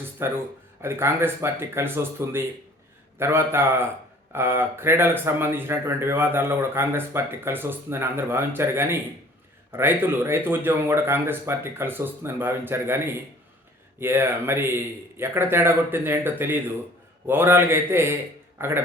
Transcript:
పోషిస్తారు, అది కాంగ్రెస్ పార్టీకి కలిసి వస్తుంది. తర్వాత క్రీడలకు సంబంధించినటువంటి వివాదాల్లో కూడా కాంగ్రెస్ పార్టీకి కలిసి వస్తుందని అందరూ భావించారు. కానీ రైతు ఉద్యమం కూడా కాంగ్రెస్ పార్టీకి కలిసి వస్తుందని భావించారు. కానీ మరి ఎక్కడ తేడా కొట్టింది ఏంటో తెలియదు. ఓవరాల్గా అయితే అక్కడ.